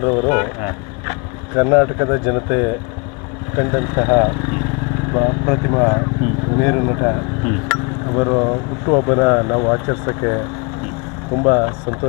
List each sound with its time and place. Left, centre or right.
0.0 s speech: centre